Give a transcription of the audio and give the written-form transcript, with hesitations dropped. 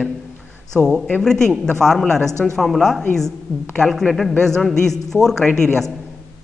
So everything, the formula, resistance formula is calculated based on these four criteria.